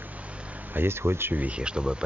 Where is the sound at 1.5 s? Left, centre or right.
Right.